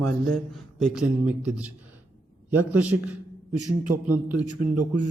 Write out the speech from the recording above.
Ihtimalle beklenilmektedir. Yaklaşık 3. toplantıda 3900.